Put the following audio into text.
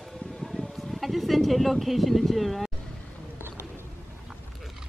I just sent her a location and she arrived.